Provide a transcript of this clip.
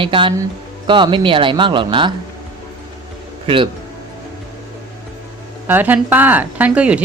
กัน ก็ไม่มีอะไรมากหรอกนะ พลึบ เออท่านป้า ท่านก็อยู่ที่